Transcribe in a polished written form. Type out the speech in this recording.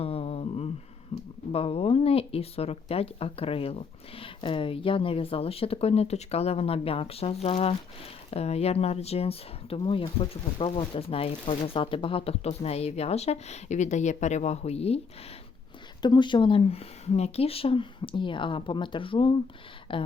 Бавовни і 45 акрилу. Я не в'язала ще такої ниточки, але вона м'якша за YarnArt Jeans, тому я хочу попробувати з неї пов'язати. Багато хто з неї в'яже і віддає перевагу їй, тому що вона м'якіша, а по метражу.